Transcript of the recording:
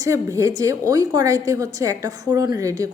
ভেজে ওই কড়াইতে হচ্ছে একটা ফোড়ন রেডি।